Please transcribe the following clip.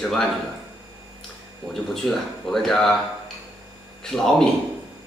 吃饭去了，我就不去了，我在家吃老米。